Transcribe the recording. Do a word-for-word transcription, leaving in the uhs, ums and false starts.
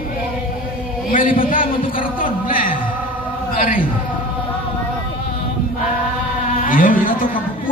Mai pertama tu karton le. Pare. Iyo, ya to kapupu.